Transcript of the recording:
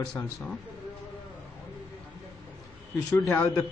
Also. You should have the